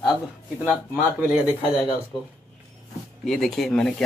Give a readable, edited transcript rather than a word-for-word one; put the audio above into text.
अब कितना मार्क मिलेगा देखा जाएगा उसको। ये देखिए मैंने क्या।